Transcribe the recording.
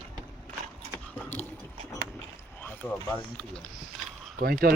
આ તો બાર નીકળી જાય. કોઈ તો.